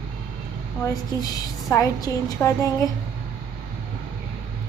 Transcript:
और इसकी side change कर देंगे।